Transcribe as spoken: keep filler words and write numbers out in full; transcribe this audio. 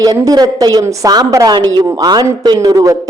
எந்திரத்தையும் சாம்பிராணியும் ஆண் பெண் உருவத்தை.